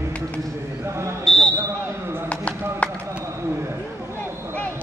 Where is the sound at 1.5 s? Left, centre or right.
Right.